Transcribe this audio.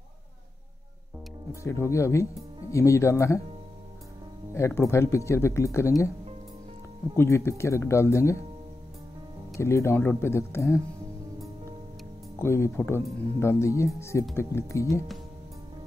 अब सेट हो गया। अभी इमेज डालना है, add profile picture पे क्लिक करेंगे और कुछ भी पिक्चर एक डाल देंगे। चलिए डाउनलोड पे देखते हैं, कोई भी फ़ोटो डाल दीजिए, सेव पे क्लिक कीजिए।